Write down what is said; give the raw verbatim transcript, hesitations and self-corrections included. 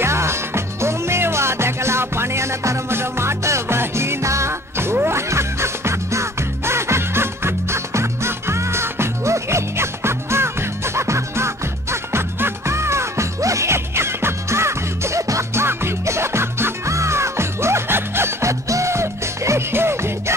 මේවා දැකලා පණ යන තරමට මට වහිනා.